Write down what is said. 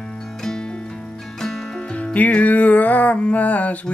You are my sweet.